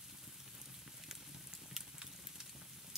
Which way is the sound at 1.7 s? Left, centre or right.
Centre.